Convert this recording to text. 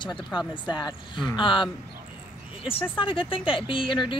What the problem is that. It's just not a good thing to be introduced.